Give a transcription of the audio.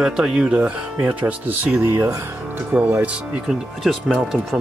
I thought you'd be interested to see the grow lights. You can just mount them from